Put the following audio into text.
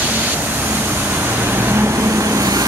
(no speech)